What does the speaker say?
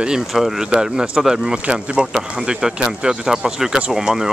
Inför nästa derby mot Kenty borta. Han tyckte att Kenty hade tappat Lukas Åman nu.